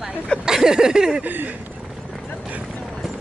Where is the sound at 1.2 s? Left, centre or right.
Right.